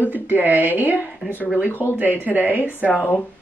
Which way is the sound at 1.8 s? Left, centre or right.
Right.